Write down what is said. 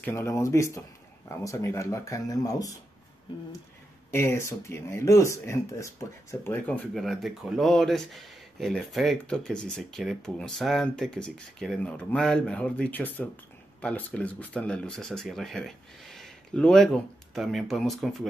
Que no lo hemos visto. Vamos a mirarlo acá en el mouse. Eso tiene luz. Entonces se puede configurar de colores, el efecto, que si se quiere punzante, que si se quiere normal, mejor dicho, esto para los que les gustan las luces así RGB. Luego también podemos configurar.